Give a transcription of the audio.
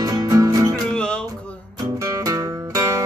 Through Oakland.